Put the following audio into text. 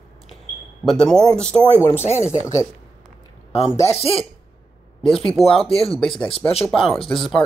But the moral of the story, what I'm saying is that, okay, that's it. There's people out there who basically have special powers. This is part.